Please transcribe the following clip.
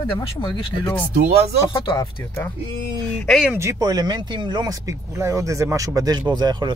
לא יודע, משהו מרגיש לי לא. הטקסטורה הזאת? פחות אהבתי אותה. היא AMG פה אלמנטים לא מספיק, אולי עוד איזה משהו ב dashboard זה היה יכול להיות.